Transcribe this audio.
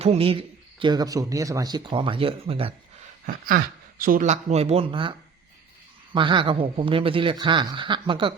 พรุ่งนี้เจอกับสูตรนี้สมาชิกขอมาเยอะเหมือนกัน อ่ะสูตรหลักหน่วยบนนะฮะ มา5กับ6ผมเน้นไปที่เลข5มันก็